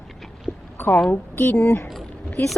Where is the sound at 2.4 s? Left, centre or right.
Left.